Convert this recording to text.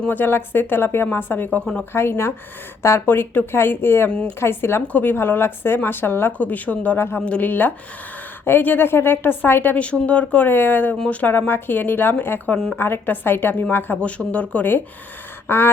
মজা লাগছে। তেলাপিয়া মাছ আমি কখনো খাই না, তারপর একটু খাইছিলাম, খুবই ভালো লাগছে মাশাল্লাহ, খুবই সুন্দর আলহামদুলিল্লাহ। এই যে দেখেন একটা সাইড আমি সুন্দর করে মশলাটা মাখিয়ে নিলাম, এখন আরেকটা সাইড আমি মাখাবো সুন্দর করে। আর